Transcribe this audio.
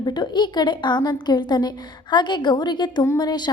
ಬಿಟ್ಟು ಈ ಕಡೆ ಆನಂದ್ ಕೇಳ್ತಾನೆ. ಹಾಗೆ ಗೌರಿಗೆ ತುಂಬಾ.